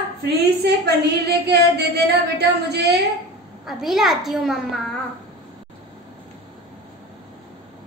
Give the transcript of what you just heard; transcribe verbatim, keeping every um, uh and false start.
Freeze से पनीर लेके दे देना बेटा मुझे। अभी लाती हूँ मम्मा।